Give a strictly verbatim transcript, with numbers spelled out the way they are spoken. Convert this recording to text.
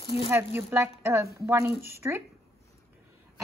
You have your black uh, one inch strip.